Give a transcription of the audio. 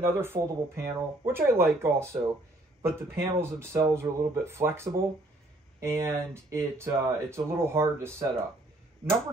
Another foldable panel, which I like also, but the panels themselves are a little bit flexible and it's a little hard to set up. Number